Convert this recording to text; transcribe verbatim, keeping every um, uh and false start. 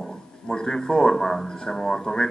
Molto in forma, siamo attualmente.